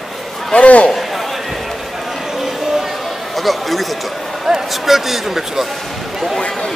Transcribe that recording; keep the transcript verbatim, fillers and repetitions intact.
바로 아까 여기 있었죠? 네. 식별띠 좀 뵙시다.